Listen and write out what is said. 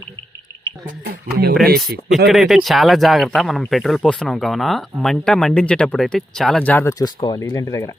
Friends, ఇక్కడైతే చాలా జాగ్రత్త. మనం పెట్రోల్ పోస్తున్నాం కావున మంట మండించేటప్పుడు అయితే చాలా జాగ్రత్త చూసుకోవాలి ఇలాంటి దగ్గర.